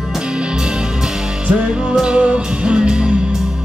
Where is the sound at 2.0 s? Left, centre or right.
Right.